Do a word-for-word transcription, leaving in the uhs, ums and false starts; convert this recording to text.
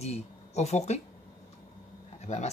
D افقي، هيبقى.